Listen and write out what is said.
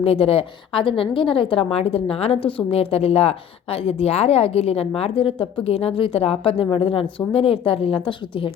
ಇದ್ದಾರೆ. ಆದರೆ ನನಗೇನಾರು ಈ ಥರ ಮಾಡಿದರೆ ನಾನಂತೂ ಸುಮ್ಮನೆ ಇರ್ತಾ ಇರಲಿಲ್ಲ. ಅದು ಯಾರೇ ಆಗಿರಲಿ, ನಾನು ಮಾಡದಿರೋ ತಪ್ಪಿಗೆ ಏನಾದರೂ ಈ ಥರ ಆಪಾದನೆ ಮಾಡಿದ್ರೆ ನಾನು ಸುಮ್ಮನೆ ಇರ್ತಾ ಇರಲಿಲ್ಲ ಅಂತ ಶ್ರುತಿ ಹೇಳ್ತಾರೆ.